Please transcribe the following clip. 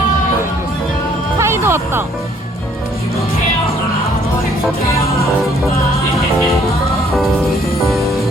카이도 왔다.